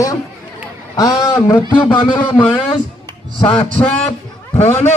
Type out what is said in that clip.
આ મૃત્યુ પામેલો માણસ સાક્ષાત ફોને.